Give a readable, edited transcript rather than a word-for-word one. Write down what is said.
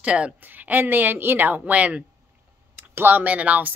Tub. And then, you know, when plumbing and all.